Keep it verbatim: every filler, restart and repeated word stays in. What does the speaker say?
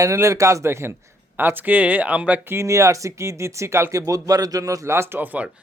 প্যানেলের কাজ দেখেন। আজকে আমরা কি নিয়ে আসছি, কি দিচ্ছি, কালকে বুধবারের জন্য লাস্ট অফার।